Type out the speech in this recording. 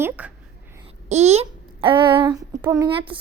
Нік і поміняти.